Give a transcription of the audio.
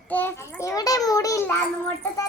ഇവിടെ മുടിയില്ല, മുട്ട.